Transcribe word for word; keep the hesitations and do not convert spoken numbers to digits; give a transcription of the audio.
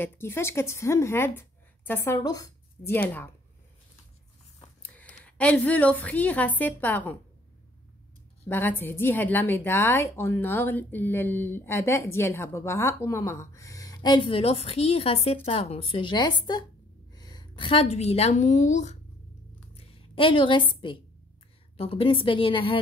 كيفاش كتفهم هاد التصرف ديالها؟ Elle veut l'offrir à ses parents. باغا تهدي هاد la médaille en or للآباء ديالها، باباها وماماها. Elle veut l'offrir à ses parents. Ce geste traduit l'amour et le respect. Donc بالنسبة لينا.